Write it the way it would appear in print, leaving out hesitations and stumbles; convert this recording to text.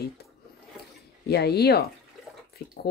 E aí, ó, ficou.